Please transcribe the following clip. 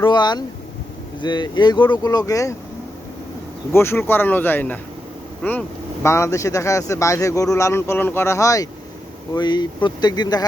One যে এই গরুগুলোকে গোসল করানো যায় না। বাংলাদেশে দেখা যাচ্ছে বাইরে গরু লালন পালন করা হয়, ওই প্রত্যেক দিন দেখা।